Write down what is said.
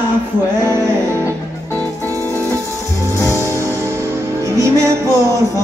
Fue. Y dime por favor.